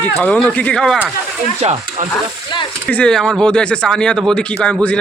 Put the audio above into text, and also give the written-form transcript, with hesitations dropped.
কি খাবে বন্ধু, কি কি খাবা? চা। এই যে আমার বৌদি আছে চা নিয়ে, তো বৌদি কি কয় আমি বুঝি না।